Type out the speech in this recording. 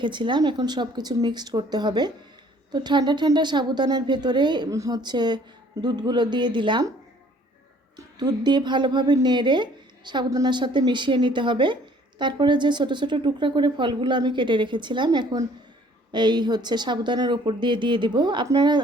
রেখেছিলাম, এখন সব কিছু মিক্সড করতে হবে। তো ঠান্ডা ঠান্ডা সাবুদানার ভেতরে হচ্ছে দুধগুলো দিয়ে দিলাম। দুধ দিয়ে ভালোভাবে নেড়ে সাবুদানার সাথে মিশিয়ে নিতে হবে। তারপরে যে ছোটো ছোটো টুকরা করে ফলগুলো আমি কেটে রেখেছিলাম, এখন এই হচ্ছে সাবুদানার ওপর দিয়ে দিয়ে দিব। আপনারা